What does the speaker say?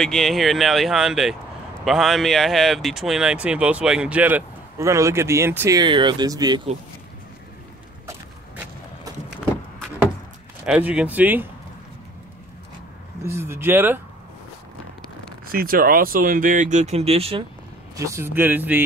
Again here at Nalley Hyundai. Behind me I have the 2019 Volkswagen Jetta. We're going to look at the interior of this vehicle. As you can see, this is the Jetta. Seats are also in very good condition, just as good as the